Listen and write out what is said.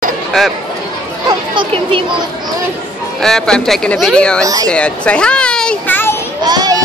Up. Fucking people. Up, I'm taking a video instead. Say hi. Hi. Hi.